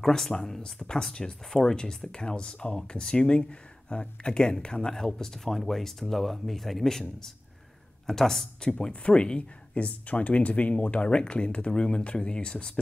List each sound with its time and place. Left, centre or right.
0.0 s speech: centre
0.7 s speech: left